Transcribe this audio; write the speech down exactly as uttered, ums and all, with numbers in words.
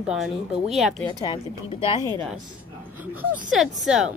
Bonnie, but we have to attack the people that hate us. Who said so?